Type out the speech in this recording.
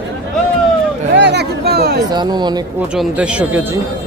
বলতেছে আনুমানিক ওজন 150 কেজি।